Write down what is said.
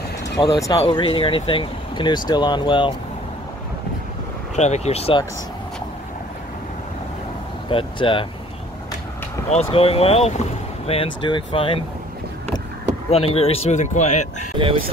Although it's not overheating or anything, canoe's still on well. Traffic here sucks. But all's going well. Van's doing fine. Running very smooth and quiet. Okay, we still